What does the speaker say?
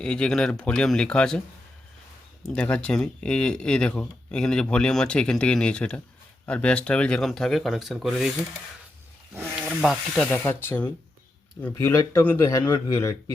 এই যে এখানে ভলিউম লেখা আছে, দেখাচ্ছি আমি। এই এই দেখো, এখানে যে ভলিউম আছে এখান থেকে নিয়েছে এটা। আর ব্যাস ট্রাভেল যেরকম থাকে কানেকশান করে দিয়েছি। আর বাকিটা দেখাচ্ছি আমি। ভিউ লাইটটাও কিন্তু handmade view light.